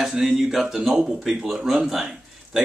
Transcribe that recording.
And then you got the noble people that run things. They